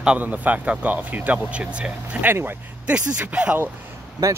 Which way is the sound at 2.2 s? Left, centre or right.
Right.